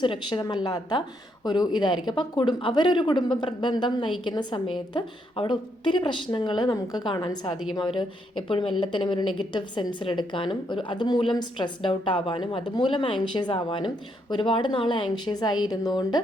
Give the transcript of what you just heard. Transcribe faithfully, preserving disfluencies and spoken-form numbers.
സുരക്ഷിതമല്ലാത്ത ഒരു ഇതായിരിക്കും. അപ്പോൾ കുടും അവരൊരു കുടുംബ ബന്ധം നയിക്കുന്ന സമയത്ത് അവിടെ ഒത്തിരി പ്രശ്നങ്ങൾ നമുക്ക് കാണാൻ സാധിക്കും. അവർ എപ്പോഴും എല്ലാത്തിനും ഒരു നെഗറ്റീവ് സെൻസിലെടുക്കാനും ഒരു അതുമൂലം സ്ട്രെസ്ഡ് ഔട്ട് ആവാനും അതുമൂലം ആങ്ഷ്യസ് ആവാനും ഒരുപാട് നാൾ ആങ്ഷ്യസ് ആയി ഇരുന്നുകൊണ്ട്.